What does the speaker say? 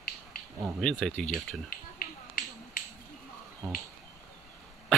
O, więcej tych dziewczyn. O.